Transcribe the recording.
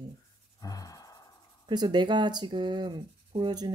아, 그래서 내가 지금 보여주는